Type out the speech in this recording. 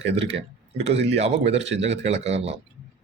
ಹೆದರಿಕೆ, because ಇಲ್ಲಿ ಯಾವಾಗ ವೆದರ್ ಚೇಂಜ್ ಆಗುತ್ತೆ ಹೇಳೋಕ್ಕಾಗಲ್ಲ.